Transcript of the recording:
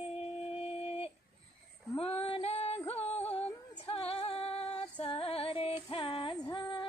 मन घुम्छ चर्खा।